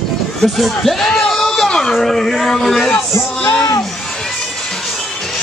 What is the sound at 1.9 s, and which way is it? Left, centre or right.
Speech, centre.